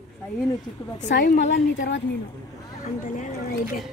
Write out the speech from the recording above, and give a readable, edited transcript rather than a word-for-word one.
సాయి మళ్ళా నీ తర్వాత నేను. అంత లేదు, అయిపోయా.